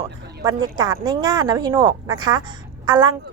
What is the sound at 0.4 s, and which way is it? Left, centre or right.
A woman's voice, centre.